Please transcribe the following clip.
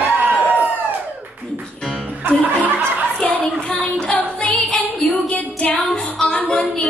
Thank you. Day 8, it's getting kind of late, and you get down on one knee.